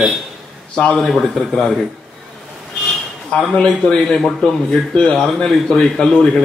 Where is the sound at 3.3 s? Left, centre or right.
Centre.